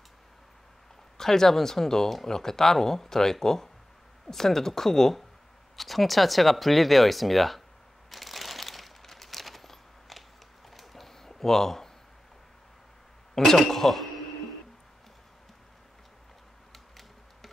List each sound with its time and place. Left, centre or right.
1.1 s speech: centre
5.8 s speech: centre
8.1 s a sound: centre
11.2 s speech: centre
13.4 s speech: centre
16.7 s a sound: centre